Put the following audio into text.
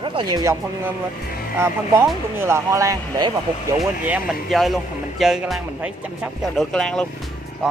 Rất là nhiều dòng phân bón cũng như là hoa lan để mà phục vụ anh chị em mình chơi luôn. Mình chơi cái lan mình phải chăm sóc cho được cái lan luôn. Còn.